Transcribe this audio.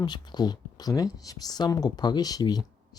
39분의 13 곱하기 12.